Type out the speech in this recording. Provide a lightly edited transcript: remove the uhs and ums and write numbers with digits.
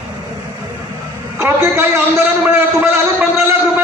खोके काही आमदारांनी मिळाले, तुम्हाला आले 15 लाख रुपये.